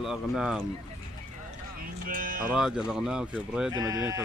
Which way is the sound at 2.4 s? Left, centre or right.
Centre.